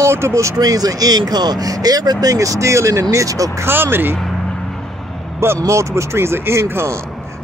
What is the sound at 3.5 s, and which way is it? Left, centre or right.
Speech, right.